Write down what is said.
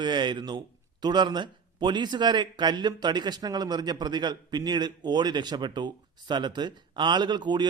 ായിരുന്നു. തുടർന്ന് പോലീസുകാരെ കല്ലും തടിക്കഷ്ണങ്ങളും എറിഞ്ഞ പ്രതികൾ പിന്നീട് ഓടി രക്ഷപ്പെട്ടു. സ്ഥലത്ത് ആളുകൾ കൂടിയ.